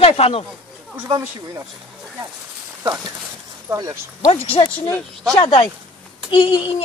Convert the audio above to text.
Panu. Używamy siły inaczej. Tak. Bądź grzeczny, siadaj. I nie.